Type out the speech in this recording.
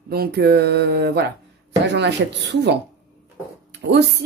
Donc voilà, ça j'en achète souvent. Aussi.